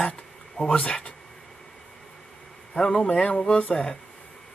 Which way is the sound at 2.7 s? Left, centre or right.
Centre.